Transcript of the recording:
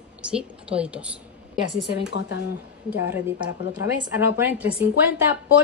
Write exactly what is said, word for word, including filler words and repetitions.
Sí, a toditos. Y así se ven cuando están ya ready para ponerlo otra vez. Ahora voy a poner trescientos cincuenta por